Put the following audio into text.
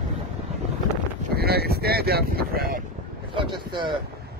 So, you know, it stands out from the crowd. It's not just a